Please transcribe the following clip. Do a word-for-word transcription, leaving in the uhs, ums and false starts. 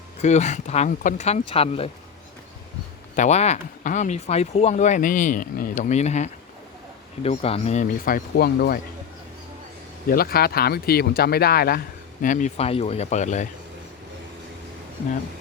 คือทางค่อนข้างชันเลย แต่ว่าอ้าวมีไฟพ่วงด้วยนี่นี่ตรงนี้นะฮะ ให้ดูก่อนนี่มีไฟพ่วงด้วย เดี๋ยวราคาถามอีกทีผมจำไม่ได้แล้วเนี่ยมีไฟอยู่อย่าเปิดเลย นะครับ